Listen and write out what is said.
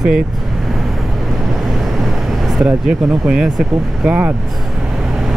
Feito. Estradinha que eu não conheço é complicado.